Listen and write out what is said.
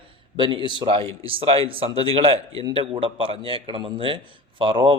ബനി Israel, Israel സന്തതികളെ എന്റെ കൂടെ പറഞ്ഞേക്കണമെന്ന് ഫറോവ.